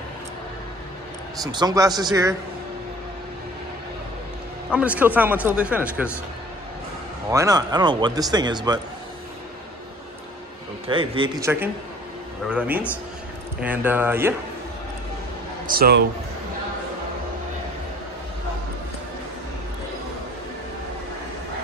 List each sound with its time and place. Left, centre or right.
1.4 s speech: centre
4.6 s speech: centre
7.2 s speech: centre
10.9 s speech: centre
15.7 s a man's voice: right